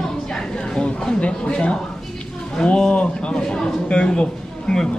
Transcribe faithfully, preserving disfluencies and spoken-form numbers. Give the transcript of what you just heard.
어, 큰데? 괜찮아? 우와. 야, 이거 봐. 정말.